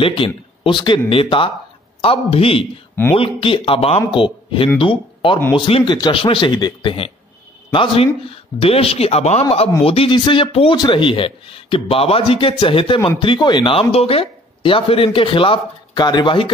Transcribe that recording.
लेकिन उसके नेता अब भी मुल्क की अवाम को हिंदू और मुस्लिम के चश्मे से ही देखते हैं। नाजरीन, देश की अवाम अब मोदी जी से यह पूछ रही है कि बाबा जी के चहेते मंत्री को इनाम दोगे या फिर इनके खिलाफ कार्यवाही।